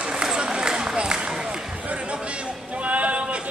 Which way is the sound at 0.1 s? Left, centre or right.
Right.